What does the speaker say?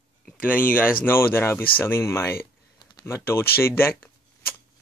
Letting you guys know that I'll be selling my Madolche deck.